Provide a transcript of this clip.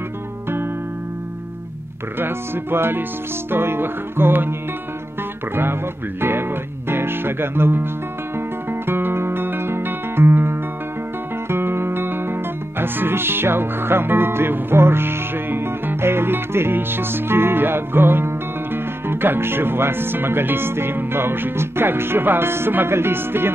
Просыпались в стойлах кони, вправо-влево не шагануть. Освещал хомуты вожжи электрический огонь. Как же вас могли стреножить, как же вас могли стреножить?